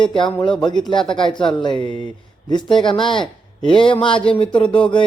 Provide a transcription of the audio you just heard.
त्यामुळं बघितलं आता काय चाललंय, दिसतंय का नाही? हे माझे मित्र दोघं.